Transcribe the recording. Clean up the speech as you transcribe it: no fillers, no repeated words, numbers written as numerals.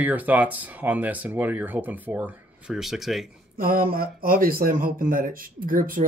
Your thoughts on this and what are you hoping for your 6.8? Obviously, I'm hoping that it grips.